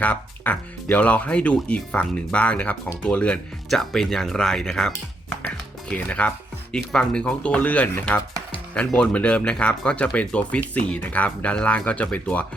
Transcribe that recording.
ครับอ่ะเดี๋ยวเราให้ดูอีกฝั่งหนึ่งบ้างนะครับของตัวเรือนจะเป็นอย่างไรนะครับอ่ะโอเคนะครับ อีกฝั่งหนึ่งของตัวเรือนนะครับ ด้านบนเหมือนเดิมนะครับ ก็จะเป็นตัวฟิต4นะครับ ด้านล่างก็จะเป็นตัว